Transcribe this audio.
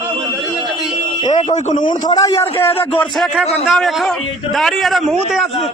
ایہہ کوئی قانون تھوڑا یار کہ ایہدے گرسکھ ہے بندہ، ویکھو داڑھی ایہدے منہ تے آ۔